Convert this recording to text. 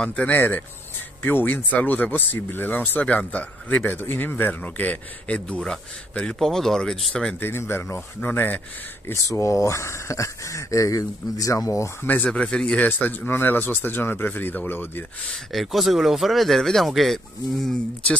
Mantenere più in salute possibile la nostra pianta, ripeto, in inverno, che è dura per il pomodoro, che giustamente in inverno non è il suo diciamo mese preferito, non è la sua stagione preferita, volevo dire. Cosa vi volevo fare vedere? Vediamo che c'è